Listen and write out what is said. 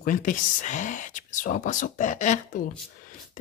57, pessoal, passou perto.